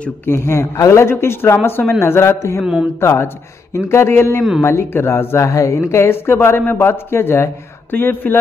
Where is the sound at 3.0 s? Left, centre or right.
Left.